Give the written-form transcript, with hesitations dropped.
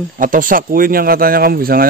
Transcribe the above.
Atau Sakuin yang katanya kamu bisa.